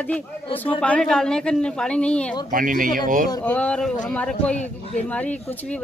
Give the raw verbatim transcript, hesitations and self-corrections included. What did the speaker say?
उसमें पानी डालने का पानी नहीं है। पानी नहीं है। और और हमारे कोई बीमारी कुछ भी।